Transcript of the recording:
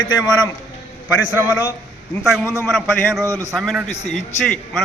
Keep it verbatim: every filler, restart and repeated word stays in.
అయితే మనం పరిశ్రమలో ఇంతకుముందు మనం పదిహేను రోజులు సమ్మె నోటీస్ ఇచ్చి మనం.